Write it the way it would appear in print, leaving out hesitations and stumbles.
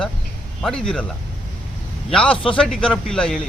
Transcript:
Sir? ಮಾಡಿದ್ದೀರಲ್ಲ. ಯಾವ society corrupt ಇಲ್ಲ ಹೇಳಿ.